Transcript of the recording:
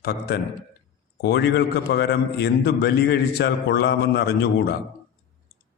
ഭക്തൻ: കോഴികൾക്ക് പകരം എന്തു ബലി കഴിച്ചാൽ കൊള്ളാമെന്നറിഞ്ഞുകൂടാ.